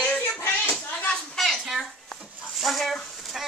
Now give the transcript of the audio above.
Here's your pants. I got some pants here. Right here.